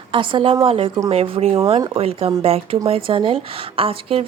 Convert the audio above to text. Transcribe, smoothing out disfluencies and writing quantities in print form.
আসসালামু আলাইকুম everyone, welcome back to my channel. আজকের